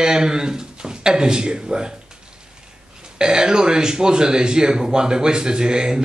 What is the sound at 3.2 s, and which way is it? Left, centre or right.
A man's voice, centre.